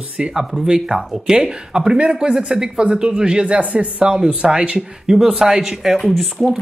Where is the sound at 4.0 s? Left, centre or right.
Right.